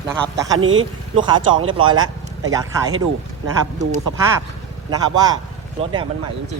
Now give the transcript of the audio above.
นะครับ แต่คันนี้ลูกค้าจองเรียบร้อยแล้ว แต่อยากถ่ายให้ดูนะครับ ดูสภาพนะครับว่ารถเนี่ยมันใหม่จริงๆ